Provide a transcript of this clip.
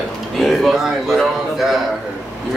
These folks put on die out here.